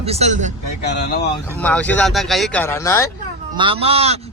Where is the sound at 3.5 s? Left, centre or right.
Centre.